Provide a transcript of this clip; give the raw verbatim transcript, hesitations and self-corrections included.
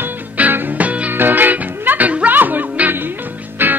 Ain't nothing wrong with me.